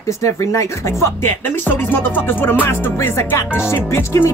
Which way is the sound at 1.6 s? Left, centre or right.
Left.